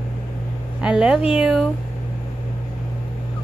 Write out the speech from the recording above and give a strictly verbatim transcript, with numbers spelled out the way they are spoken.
I love you.